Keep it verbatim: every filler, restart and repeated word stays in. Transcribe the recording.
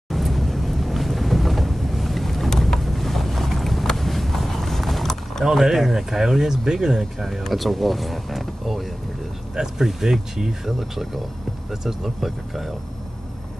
No, that isn't a coyote. That's bigger than a coyote. That's a wolf. Oh yeah, there it is. That's pretty big, Chief. That looks like a. That doesn't look like a coyote.